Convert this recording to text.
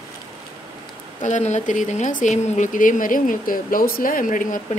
Colour நல்லா தெரியுதுங்களா? Same உங்களுக்கு இதே மாதிரி உங்களுக்கு ப்ளவுஸில் எம்ப்ராய்டிங் ஒர்க் பண்ணி.